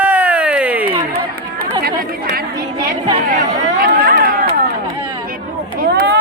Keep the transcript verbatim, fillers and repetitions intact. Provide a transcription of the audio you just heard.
ย ฉันอธิษฐานจิตเจ็ด โอ้